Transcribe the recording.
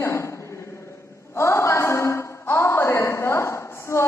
अ पासून अ पर्यंत स्वर.